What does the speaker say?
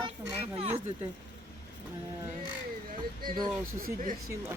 Можна їздити до сусідніх сіл.